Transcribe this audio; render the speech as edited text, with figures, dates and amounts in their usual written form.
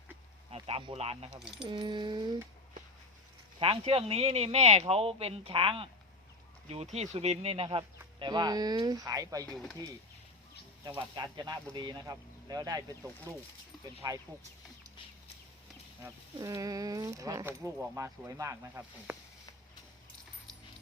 ตามโบราณนะครับผม อืม ช้างเชือกนี้นี่แม่เขาเป็นช้างอยู่ที่สุรินทร์นี่นะครับ แต่ว่า อืม ขายไปอยู่ที่จังหวัดกาญจนบุรีนะครับ แล้วได้ไปตกลูกเป็นพายฟุก นะครับ อืม แต่ว่าตกลูกออกมาสวยมากนะครับผม